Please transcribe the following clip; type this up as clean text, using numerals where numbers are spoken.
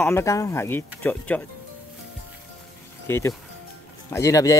Belakang lagi cok-cok. Okey tu. Mak Jin dah berjaya.